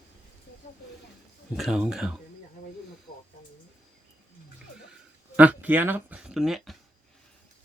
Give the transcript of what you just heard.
ข่าวข่าว อ่ะเคลียร์นะครับตัวเนี้ย